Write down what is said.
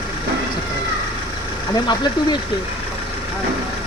17. आणि मग आपलं 2 BHK.